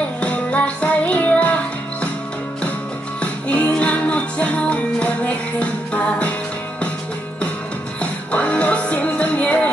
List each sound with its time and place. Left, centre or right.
0.2 s music: centre
3.2 s music: centre
8.0 s music: centre